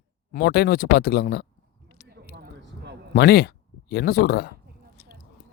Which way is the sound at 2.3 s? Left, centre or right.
Right.